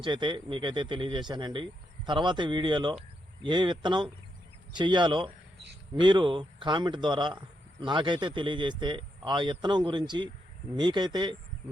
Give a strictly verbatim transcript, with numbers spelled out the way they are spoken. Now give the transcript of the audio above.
అయితే మీకైతే తెలియజేశానండి. తర్వాత వీడియోలో ఏ విత్తనం చెయ్యాలో మీరు కామెంట్ ద్వారా నాకైతే తెలియజేస్తే ఆ విత్తనం గురించి మీకైతే.